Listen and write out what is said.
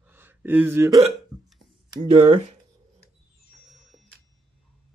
Is your